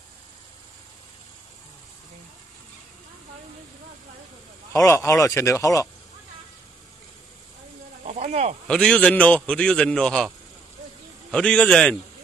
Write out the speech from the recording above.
好了好了，前头好了。打翻了。后头有人喽，后头有人喽哈，后头有个人。